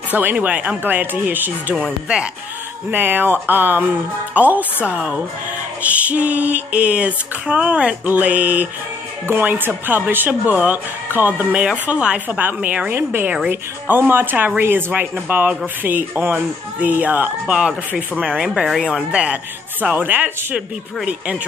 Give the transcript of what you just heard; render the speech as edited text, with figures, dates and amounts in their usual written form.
So anyway, I'm glad to hear she's doing that. Now, also, she is currently going to publish a book called The Mayor for Life about Marion Barry. Omar Tyree is writing a biography on the biography for Marion Barry on that. So that should be pretty interesting.